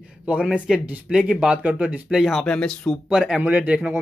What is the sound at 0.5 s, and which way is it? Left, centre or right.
Speech, centre.